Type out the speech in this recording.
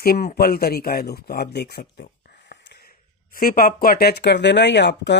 Simple तरीका है दोस्तों, आप देख सकते हो। सिर्फ आपको अटैच कर देना, ये आपका।